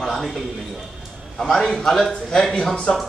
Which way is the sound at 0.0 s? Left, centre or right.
Centre.